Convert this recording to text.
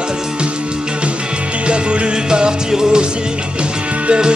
Il a voulu partir aussi, faire.